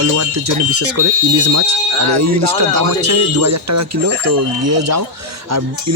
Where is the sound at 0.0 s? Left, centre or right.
Right.